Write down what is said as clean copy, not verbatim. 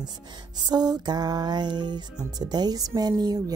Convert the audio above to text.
So guys, on today's menu, we